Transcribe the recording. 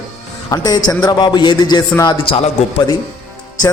అంటే చంద్రబాబు ఏది చేసినా అది చాలా గొప్పది.